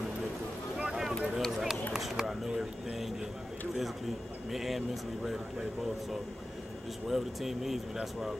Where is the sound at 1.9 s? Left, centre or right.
Centre.